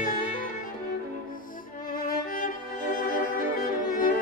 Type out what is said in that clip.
(no speech)